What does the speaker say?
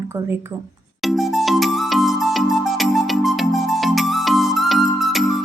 ಮಾಡ್ಕೋಬೇಕು.